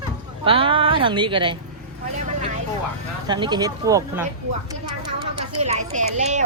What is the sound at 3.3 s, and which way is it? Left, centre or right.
Speech, centre.